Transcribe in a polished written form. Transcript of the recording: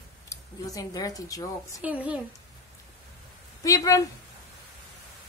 Using dirty jokes. Him. People.